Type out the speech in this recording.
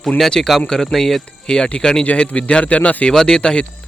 पुण्याचे काम करत नाही आहेत, हे या ठिकाणी जे आहेत विद्यार्थ्यांना सेवा देत आहेत.